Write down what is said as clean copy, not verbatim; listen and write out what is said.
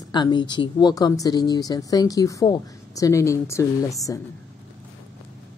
Amaechi. Welcome to the news and thank you for tuning in to listen.